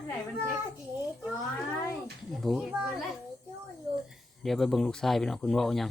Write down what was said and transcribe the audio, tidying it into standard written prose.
เดี๋ยวไปเบิ่งลูกชายพี่น้อง เพิ่นเว้าหยัง